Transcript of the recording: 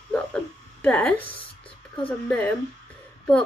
Not the best because I'm new, but